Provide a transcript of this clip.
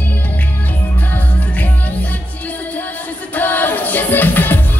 Just a touch, just a touch.